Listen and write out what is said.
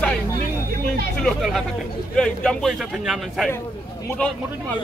Saayiŋ niŋ ɲiŋ siloo talaata teŋ, jambo itata ɲaameŋ saayiŋ. Moto jumaa?